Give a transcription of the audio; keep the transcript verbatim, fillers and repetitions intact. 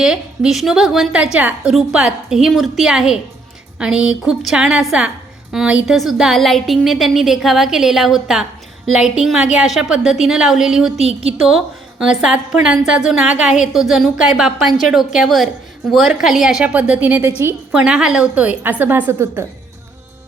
विष्णू भगवंताच्या रूपात ही मूर्ती आहे आणि खूप छान असा अ, इथंसुद्धा लाईटिंगने त्यांनी देखावा केलेला होता. लाईटिंग मागे अशा पद्धतीनं लावलेली होती की तो अ, सात फणांचा जो नाग आहे तो जणू काय बाप्पांच्या डोक्यावर वर खाली अशा पद्धतीने त्याची फणा हलवतोय असं भासत होतं.